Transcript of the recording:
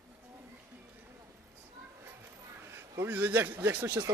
Bo widzę, niech coś się stało.